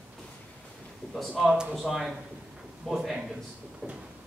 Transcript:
Plus R cosine both angles.